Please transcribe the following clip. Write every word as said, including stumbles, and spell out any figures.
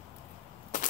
(no speech)